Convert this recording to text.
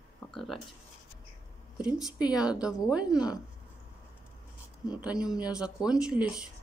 Показать. В принципе, я довольна. Вот они у меня закончились.